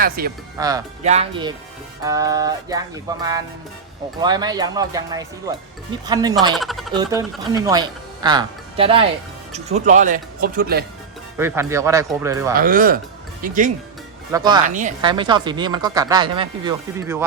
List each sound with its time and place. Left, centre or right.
0.0 s speech: right
0.5 s a woman's voice: centre
6.6 s speech: centre
6.9 s a woman's voice: centre; by 10.8 s right
11.3 s a woman's voice: centre
12.5 s speech: right
14.3 s a woman's voice: centre
14.6 s a woman's voice: right